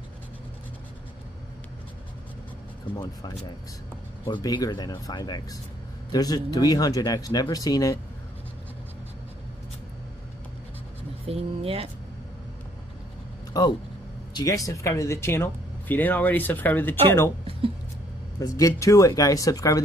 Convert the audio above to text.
Come on, 5X. Or bigger than a 5X. There's a 300X. Never seen it. Nothing yet. Oh, do you guys subscribe to the channel? If you didn't already subscribe to the channel, let's get to it, guys. Subscribe to